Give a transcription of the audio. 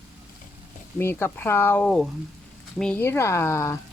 มีกะเพรา มียี่หร่า